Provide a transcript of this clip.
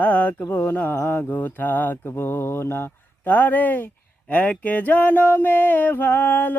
থাকবো না গো, থাকবো না। তারে এক জনমে ভালো।